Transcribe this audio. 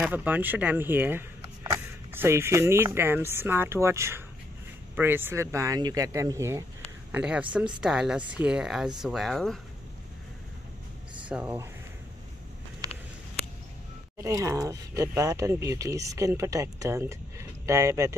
I have a bunch of them here. So if you need them, smartwatch bracelet band, you get them here. And they have some stylus here as well. So they have the Bath and Beauty Skin Protectant Diabetic.